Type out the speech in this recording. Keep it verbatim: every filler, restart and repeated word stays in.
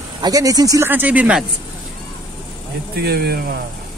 Aka, nechinchi yil qanchaga bermadingiz? Yettiga bermadim.